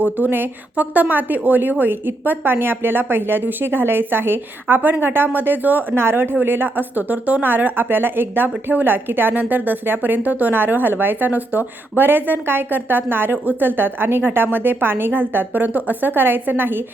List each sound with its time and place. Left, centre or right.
0.2 s a woman's voice: right
6.0 s a woman's voice: right
7.4 s a woman's voice: right
10.5 s a woman's voice: right